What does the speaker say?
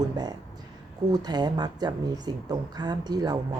รณ์แบบ คู่แท้มักจะมีสิ่งตรงข้ามที่เราม